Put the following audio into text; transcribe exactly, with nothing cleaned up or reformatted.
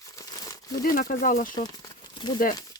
Людина казала, що буде.